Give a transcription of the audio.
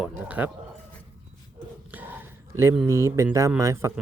อนนะครับ เล่มนี้เป็นด้ามไม้ฝัก